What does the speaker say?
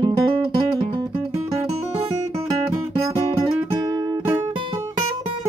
(no speech)